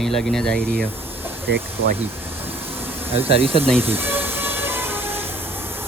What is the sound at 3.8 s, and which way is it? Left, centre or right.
Train, centre.